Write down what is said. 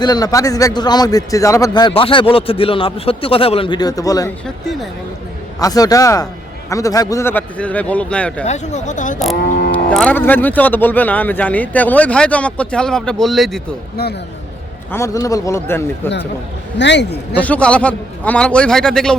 দিলেন না, পাটিস ব্যাগ দুটো আমাকে দিচ্ছে যে আরাফাত ভাইয়ের বাসায় বলতে দিল না। আপনি সত্যি কথা বলেন, ভিডিওতে বলেন। সত্যি নাই, বলত নাই। আছে ওটা? আমি তো ভাই বুঝতে পারতেছি না যে ভাই বলদ নাই ওটা। ভাইয়ের সঙ্গে কথা হয়তো। তো আরাফাত ভাই মিথ্যা কথা বলবে না, আমি জানি। তো এখন ওই ভাই তো আমাকে করছে হাল ভাবটা বললেই দিত। না না না। আমার জন্য বলদ দেননি করছে। নাই জি। দর্শক, আরাফাত আমার ওই ভাইটা দেখলে।